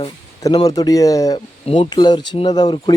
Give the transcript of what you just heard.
தென்னை மரத்துடைய மூட்டில் ஒரு சின்னதாக ஒரு குழி.